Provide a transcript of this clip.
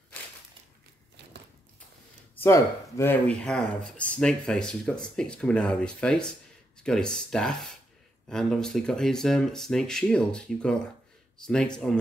So there we have Snakeface. He's got snakes coming out of his face. He's got his staff and obviously got his snake shield. You've got snakes on